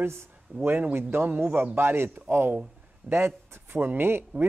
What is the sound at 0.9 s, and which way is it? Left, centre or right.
Speech, right.